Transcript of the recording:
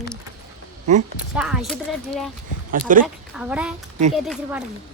പക്ഷെ ആശുപത്രി ആശുപത്രി? അവിടെ കയറ്റി ഇച്ചിരി പാടല്ലേ.